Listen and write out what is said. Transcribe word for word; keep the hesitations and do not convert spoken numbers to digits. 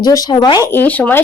পুজোর সময় এই সময়।